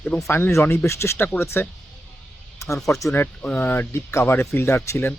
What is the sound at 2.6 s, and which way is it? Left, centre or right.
Speech, left.